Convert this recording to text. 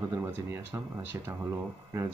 আপনাদের মাঝে নিয়ে আসলাম, সেটা হলো আপনারা।